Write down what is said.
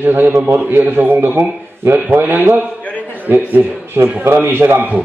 상해번 예래소공덕품 보여낸 것? 예, 그 다음에 이세간부.